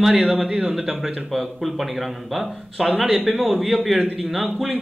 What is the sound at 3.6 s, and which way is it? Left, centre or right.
Speech, centre.